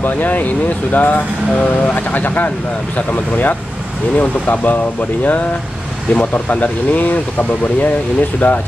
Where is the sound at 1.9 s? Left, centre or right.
Left.